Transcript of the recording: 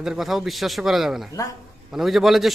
এদের কথাও বিশ্বাস করা যাবে না। না। মানে ওই যে বলে যে।